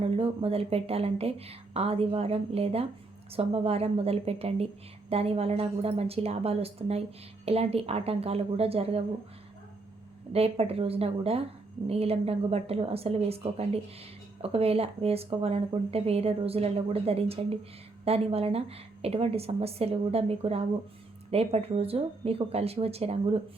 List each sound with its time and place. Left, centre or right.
0.0 s a woman's voice: right
10.3 s a woman's voice: right